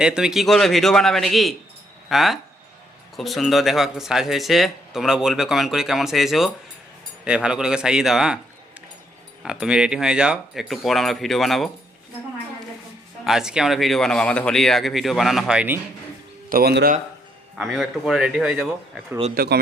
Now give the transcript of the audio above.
এ তুমি কি করবে, ভিডিও বানাবে নাকি? হ্যাঁ, খুব সুন্দর দেখো একটা সাজ হয়েছে। তোমরা বলবে কমেন্ট করে কেমন সেজেছো। এ ভালো করে ওকে সাজিয়ে দাও। হ্যাঁ, আর তুমি রেডি হয়ে যাও, একটু পর আমরা ভিডিও বানাবো। আজকে আমরা ভিডিও বানাবো, আমাদের হোলির আগে ভিডিও বানানো হয়নি। তো বন্ধুরা আমিও একটু পরে রেডি হয়ে যাব, একটু রোদটা কমে।